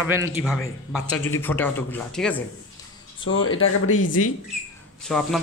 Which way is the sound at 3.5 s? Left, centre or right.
Left.